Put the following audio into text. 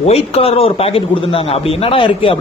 White கலர்ல ஒரு packet கொடுத்திருந்தாங்க. அப்படி என்னடா இருக்கு?